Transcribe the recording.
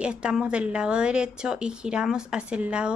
Estamos del lado derecho y giramos hacia el lado.